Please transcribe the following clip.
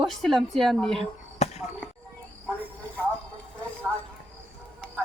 বসছিলাম chair নিয়ে।